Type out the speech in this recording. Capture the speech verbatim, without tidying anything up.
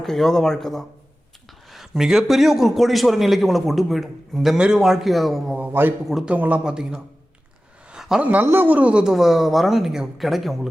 யோக வாழ்க்கை தான். மிகப்பெரிய ஒரு கோடீஸ்வர நிலைக்கு உங்களை கொண்டு போயிடும் இந்த மாரி வாழ்க்கை வாய்ப்பு கொடுத்தவங்கெல்லாம் பார்த்தீங்கன்னா. ஆனால் நல்ல ஒரு வரணும் நீங்கள் கிடைக்கும் உங்களுக்கு.